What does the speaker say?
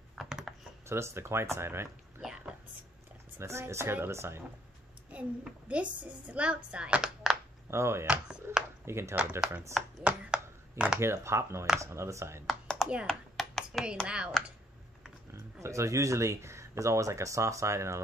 So this is the quiet side, right? Yeah, that's the quiet side. Let's hear the other side. And this is the loud side. Oh yeah. You can tell the difference. Yeah. You can hear the pop noise on the other side. Yeah, it's very loud. So usually there's always like a soft side and a